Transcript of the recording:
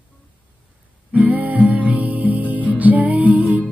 Mary Jane.